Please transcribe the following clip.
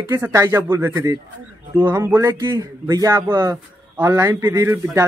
के 27,000 बोल रहे थे रेट। तो हम बोले कि भैया आप ऑनलाइन पे रील डाल।